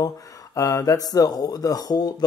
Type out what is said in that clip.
That's the